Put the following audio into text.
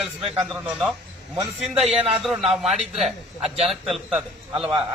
ಗಳಿಸ್ಬೇಕಂದ್ರೂ ಮನಸ್ಸಿಂದ ಏನಾದ್ರೂ ನಾವು ಮಾಡಿದ್ರೆ ಅದ್ ಜನಕ್ಕೆ ತಲುಪ್ತದೆ ಅಲ್ವಾ?